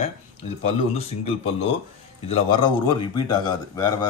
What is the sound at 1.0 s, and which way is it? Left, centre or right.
Speech, left.